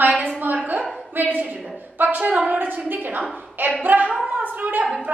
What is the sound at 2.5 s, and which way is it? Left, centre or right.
A woman's voice, right.